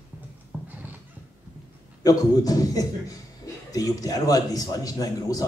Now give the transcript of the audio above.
Ja gut, der Jupp Derwall, das war nicht nur ein großartiger